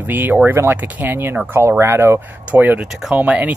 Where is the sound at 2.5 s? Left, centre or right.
Right.